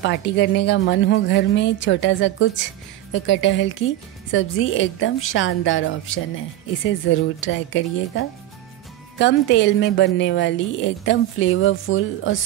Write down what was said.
Party करने का मन हो घर में छोटा सा कुछ, तो कटहल की सब्ज़ी एकदम शानदार ऑप्शन है, इसे ज़रूर ट्राई करिएगा। कम तेल में बनने वाली एकदम फ्लेवरफुल और